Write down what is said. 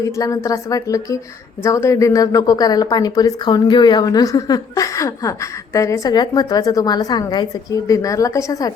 बघितल्यानंतर असं वाटलं की जाऊ दे, डिनर नको करायला, पाणीपुरीच खाऊन घेऊया म्हणून. हां, तर हे सगळ्यात महत्त्वाचं तुम्हाला सांगायचं की डिनरला कशासाठी.